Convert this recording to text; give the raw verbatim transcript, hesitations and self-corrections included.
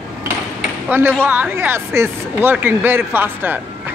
Only one, yes, it's working very faster.